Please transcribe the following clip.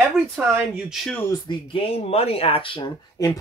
Every time you choose the gain money action in